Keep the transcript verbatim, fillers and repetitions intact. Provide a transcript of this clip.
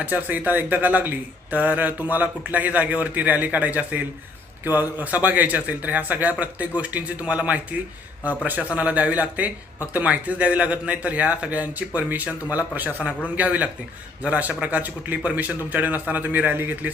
आचारसंहिता एकदा का लागली तर तुम्हाला कुठल्याही जागेवरती रॅली काढायची असेल किंवा सभा घ्यायची असेल तर ह्या सगळ्या प्रत्येक गोष्टींची तुम्हाला माहिती अ, प्रशासनाला द्यावी लागते. फक्त माहितीच द्यावी लागत नाही, तर ह्या सगळ्यांची परमिशन तुम्हाला प्रशासनाकडून घ्यावी लागते. जर अशा प्रकारची कुठलीही परमिशन तुमच्याकडे नसताना तुम्ही रॅली घेतली.